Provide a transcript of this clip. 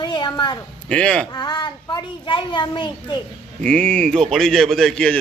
અમારો. હે? હા, પડી જાય અમે તે. જો પડી જાય બધા કહે છે.